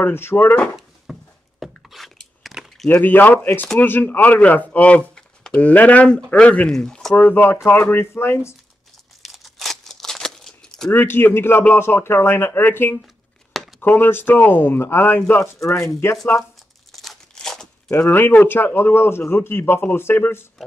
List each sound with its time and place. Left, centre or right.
0.1 s speech: left
1.1 s a sound: centre
1.9 s biting: centre
2.4 s a sound: centre
2.9 s speech: left
6.7 s speech: centre
7.2 s speech: left
9.2 s a sound: centre
10.9 s speech: left
13.0 s a sound: centre
13.7 s speech: left
16.9 s crumpling: centre
17.8 s speech: left